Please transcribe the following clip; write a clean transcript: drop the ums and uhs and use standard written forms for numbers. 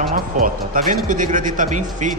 Uma foto, ó. Tá vendo que o degradê tá bem feito?